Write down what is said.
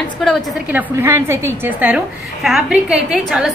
Hands కూడా వచ్చేసరికి ఇలా ఫుల్ హ్యాండ్స్ అయితే ఇచ్చేస్తారు. ఫ్యాబ్రిక్ అయితే చాలా.